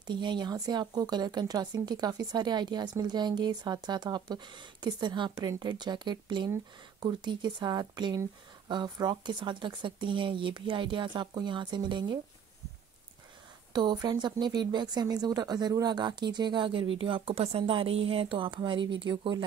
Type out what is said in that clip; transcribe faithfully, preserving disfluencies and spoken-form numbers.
हैं। यहाँ से आपको कलर कंट्रास्टिंग के काफ़ी सारे आइडियाज़ मिल जाएंगे। साथ साथ आप किस तरह printed jacket plane kurti के साथ, प्लेन फ्रॉक के साथ रख सकती हैं, ये भी आइडियाज़ आपको यहाँ से मिलेंगे। तो फ्रेंड्स, अपने फीडबैक से हमें ज़रूर ज़रूर आगाह कीजिएगा। अगर वीडियो आपको पसंद आ रही है तो आप हमारी वीडियो को।